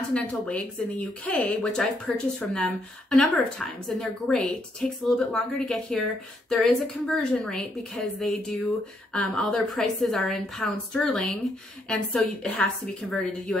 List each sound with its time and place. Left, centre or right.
0.1 s speech: centre